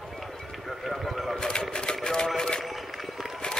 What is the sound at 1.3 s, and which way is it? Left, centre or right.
Bird, left.